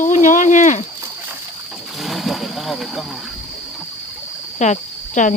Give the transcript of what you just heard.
Tub nyob thiab. Tsam.